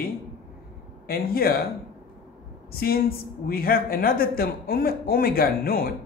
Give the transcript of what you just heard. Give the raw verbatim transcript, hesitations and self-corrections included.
And here, since we have another term omega naught.